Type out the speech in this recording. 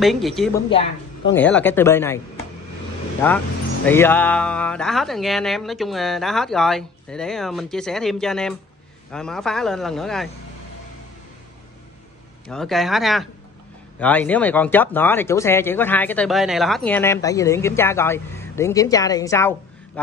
Biến vị trí bấm ga, có nghĩa là cái TB này. Đó thì đã hết rồi nghe anh em, nói chung là đã hết rồi. Thì để mình chia sẻ thêm cho anh em. Rồi mở phá lên lần nữa coi. Rồi ok hết ha. Rồi nếu mà còn chớp nữa thì chủ xe chỉ có hai cái TB này là hết nghe anh em, tại vì điện kiểm tra rồi, điện kiểm tra thì sau.